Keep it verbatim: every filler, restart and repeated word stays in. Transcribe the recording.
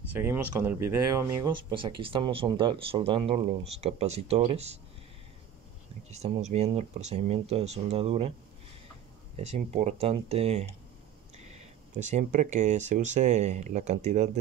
Seguimos con el video, amigos. Pues aquí estamos soldando los capacitores. Aquí estamos viendo el procedimiento de soldadura. Es importante, pues siempre que se use la cantidad de